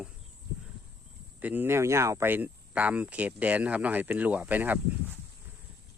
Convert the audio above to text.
เป็นแนวยาวไปตามเขตแดนนะครับเนาะให้เป็นหลัวไปนะครับ